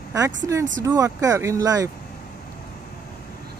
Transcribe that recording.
Accidents do occur in life.